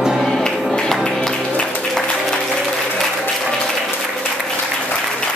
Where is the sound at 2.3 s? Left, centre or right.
Centre.